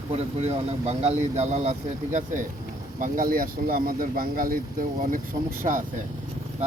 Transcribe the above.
পরে পরে অনেক বাঙালি দালাল আছে, ঠিক আছে। বাঙালি আসলে আমাদের বাঙালিতে অনেক সমস্যা আছে।